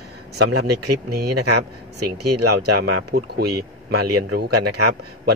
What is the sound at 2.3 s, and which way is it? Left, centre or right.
Speech, right.